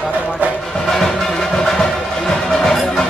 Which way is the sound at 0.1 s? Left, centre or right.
Right.